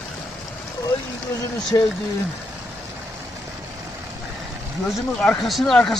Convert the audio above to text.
Ay gözünü sevdiğim. Gözümün arkasını.